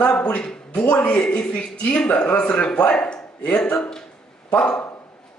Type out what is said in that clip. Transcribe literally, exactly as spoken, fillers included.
Она будет более эффективно разрывать этот.